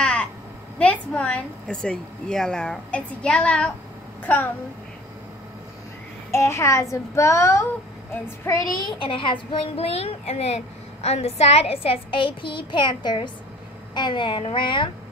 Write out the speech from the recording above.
This one. It's a yellow. It's a yellow comb. It has a bow, and it's pretty, and it has bling bling, and then on the side it says AP Panthers, and then around.